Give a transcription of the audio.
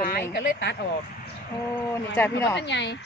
หลายก็เลยตัดออก โอ้ นี่จ้ะพี่น้อง บ่ทันใหญ่